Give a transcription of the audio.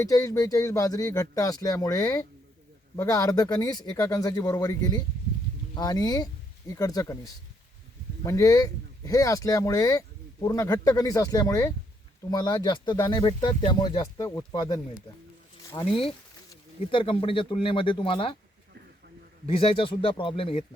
42 42 बाजरी घट्ट असल्यामुळे बघा, अर्ध कणीस एका कणसाची बरोबरी केली आणि इकडचं कणीस म्हणजे हे असल्यामुळे, पूर्ण घट्ट कणीस असल्यामुळे तुम्हाला जास्त दाणे भेटतात, त्यामुळे जास्त उत्पादन मिळतं आणि इतर कंपनीच्या तुलनेमध्ये तुम्हाला भिजायचा सुद्धा प्रॉब्लेम येत नाही.